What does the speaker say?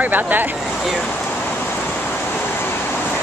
About that. Thank you.